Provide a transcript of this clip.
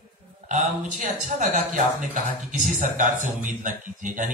मुझे अच्छा लगा कि आपने कहा कि किसी सरकार से उम्मीद न कीजिए, यानी।